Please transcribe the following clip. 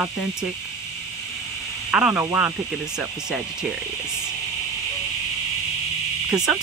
Authentic. I don't know why I'm picking this up for Sagittarius. Because